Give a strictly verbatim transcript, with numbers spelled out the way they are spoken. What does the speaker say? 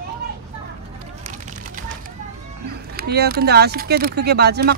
리아, 근데 아쉽게도 그게 마지막.